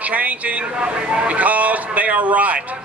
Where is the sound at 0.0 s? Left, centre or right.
Right.